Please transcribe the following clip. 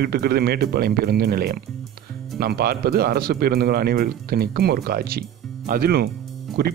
இருக்கிறது மேட்டுப்பாளையம் பேருந்து நிலையம். நாம் பார்ப்பது அரசு பேருந்துகள் அணிவகுத்து நிற்கும் ஒரு காட்சி. அதிலும்.